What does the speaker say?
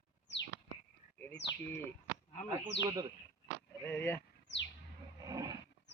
கெளுத்தி. ஆமா. அरे.